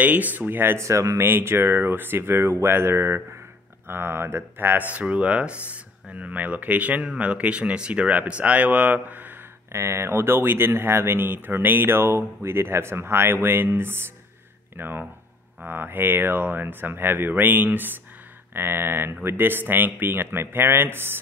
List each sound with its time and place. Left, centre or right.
0.0 s speech: right
0.8 s speech: right
1.2 s speech: right
4.9 s speech: centre
9.7 s speech: right